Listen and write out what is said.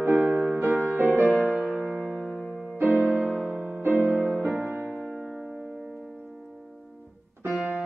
(no speech)